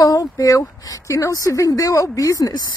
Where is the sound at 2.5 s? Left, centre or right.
Left.